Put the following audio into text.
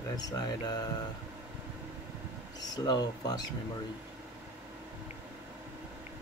Let's try the slow fast memory.